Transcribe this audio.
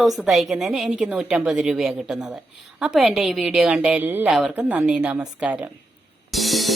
Blouse തയ്ക്കുന്നതിന് എനിക്ക് 150 രൂപയാണ് കിട്ടുന്നത്. അപ്പോൾ എന്റെ ഈ വീഡിയോ കണ്ട എല്ലാവർക്കും നന്ദി, നമസ്കാരം.